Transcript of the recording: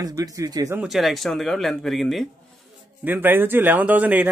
Beats use చేసాం. ముత్యాలు extra ఉంది కాబట్టి లెంత్ పెరిగింది. దీని ప్రైస్ వచ్చి 11,800.